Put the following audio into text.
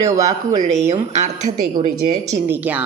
വാക്കുകളുടെയും അർത്ഥത്തെക്കുറിച്ച് ചിന്തിക്കാം.